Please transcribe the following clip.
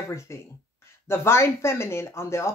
Everything. Divine Feminine on the